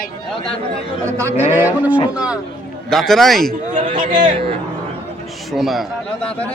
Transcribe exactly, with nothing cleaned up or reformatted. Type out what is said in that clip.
দাঁতে নাই, সোনা।